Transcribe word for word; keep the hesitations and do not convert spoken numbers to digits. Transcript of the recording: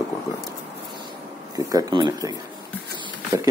Qua, guarda. Che cacchio me ne frega. Perché?